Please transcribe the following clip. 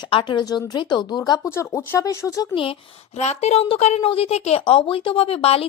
18 জন ধৃত। দুর্গাপুজোর উৎসবের সুযোগ নিয়ে রাতের অন্ধকারে নদী থেকে অবৈধভাবে বালি।